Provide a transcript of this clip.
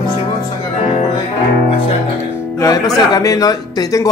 Ese vos agarrás mejor de ahí. Allá anda, Lo que pasa es que también no, te tengo.